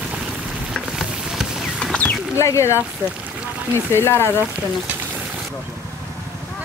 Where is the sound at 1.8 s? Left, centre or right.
Centre.